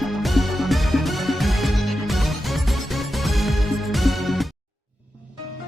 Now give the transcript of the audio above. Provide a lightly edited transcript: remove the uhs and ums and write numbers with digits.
(no speech)